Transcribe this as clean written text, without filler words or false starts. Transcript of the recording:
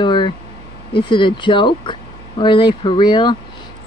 Or is it a joke? Or are they for real?